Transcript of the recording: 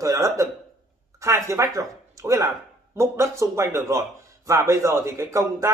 Thời đào đất được hai phía vách rồi, có nghĩa là múc đất xung quanh được rồi. Và bây giờ thì cái công tác.